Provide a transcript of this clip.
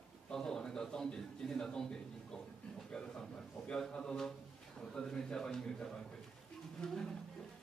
他说我那个钟点，今天的钟点已经够了，我不要再上班，我不要。他说我在这边加班又没有加班费。